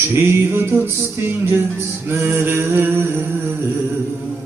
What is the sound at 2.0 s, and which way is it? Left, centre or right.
Music, right.